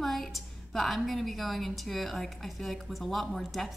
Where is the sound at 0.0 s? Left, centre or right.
Centre.